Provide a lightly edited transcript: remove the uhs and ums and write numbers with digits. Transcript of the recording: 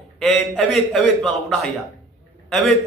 Abeed abeed baa lagu dhahayaa, abeed.